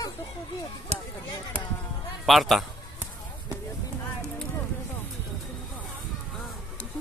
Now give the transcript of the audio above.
Πάρτα.